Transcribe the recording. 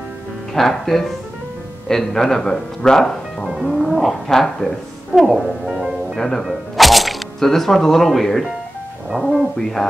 Cactus in Nunavut. Rough. Cactus. Nunavut. So this one's a little weird. We have